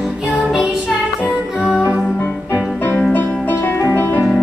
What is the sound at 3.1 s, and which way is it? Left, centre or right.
Music, left.